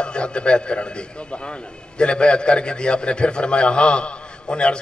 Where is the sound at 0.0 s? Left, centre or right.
Left.